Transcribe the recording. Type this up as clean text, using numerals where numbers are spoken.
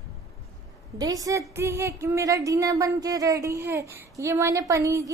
देख सकती है कि मेरा डिनर बन के रेडी है। ये मैंने पनीर की।